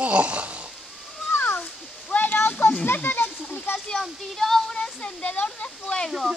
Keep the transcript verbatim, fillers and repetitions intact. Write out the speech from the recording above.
¡Wow! Bueno, completa la explicación. Tiró un encendedor de fuego.